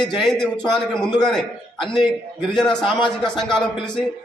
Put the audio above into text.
జయంతి ఉత్సవానికి ముందుగానే అన్ని గిరిజన సామాజిక సంఘాలను పిలిచి